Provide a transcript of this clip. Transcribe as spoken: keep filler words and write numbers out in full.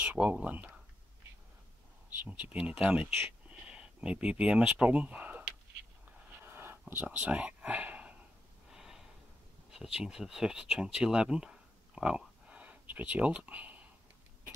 Swollen. Seems to be any damage. Maybe B M S problem? What does that say? thirteenth of fifth, twenty eleven. Wow, it's pretty old.